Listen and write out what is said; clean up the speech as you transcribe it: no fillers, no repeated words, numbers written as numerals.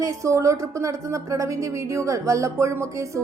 Solo trip നടത്തുന്ന പ്രണവിന്റെ വീഡിയോകൾ വല്ലപ്പോഴുമൊക്കെ.